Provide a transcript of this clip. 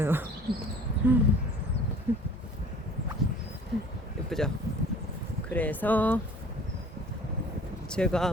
예쁘죠? 그래서 제가